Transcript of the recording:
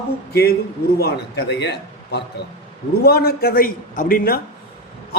கேது உருவான கதையை பார்க்கலாம். உருவான கதை அப்படின்னா